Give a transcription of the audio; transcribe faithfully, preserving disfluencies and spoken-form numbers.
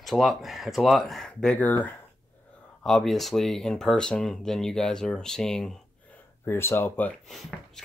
It's a lot, it's a lot bigger, obviously, in person than you guys are seeing for yourself, but it's